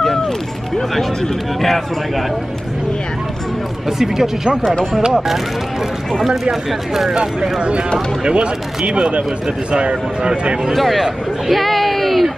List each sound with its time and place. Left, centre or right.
8.2 s speech: right
10.6 s speech: centre